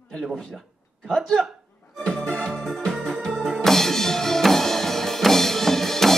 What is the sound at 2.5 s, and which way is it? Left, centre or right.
Music, centre.